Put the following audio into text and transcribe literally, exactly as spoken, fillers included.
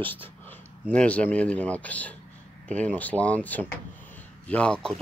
Nezamjenjive makaze. Prenos lancem, jako.